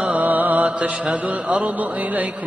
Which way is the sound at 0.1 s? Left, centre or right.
Right.